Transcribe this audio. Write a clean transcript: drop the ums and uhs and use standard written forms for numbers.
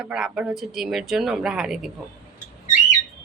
আবার হচ্ছে ডিমের জন্য আমরা হাঁড়ি দিব।